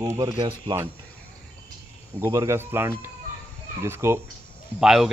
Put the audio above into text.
गोबर gas plant, गोबर gas plant जिसको बायो।